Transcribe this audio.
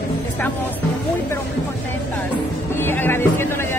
Estamos muy, pero muy contentas y agradeciéndole.